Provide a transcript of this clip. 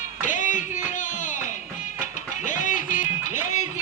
Jai Sriram, Jai Shri, Jai.